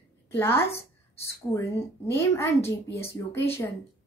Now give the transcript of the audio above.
Class, school name and GPS location.